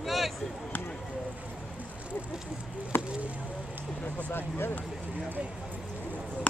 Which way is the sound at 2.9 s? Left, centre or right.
Left.